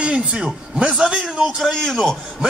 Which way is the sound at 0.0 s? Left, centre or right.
Right.